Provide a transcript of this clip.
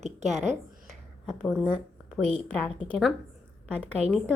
പ്രാർത്ഥിക്കാറ്. അപ്പോൾ ഒന്ന് പോയി പ്രാർത്ഥിക്കണം. അപ്പോൾ അത് കഴിഞ്ഞിട്ട്.